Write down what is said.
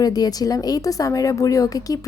দিয়েছিলাম। এই তো সামেরা বুড়ি ওকে কি।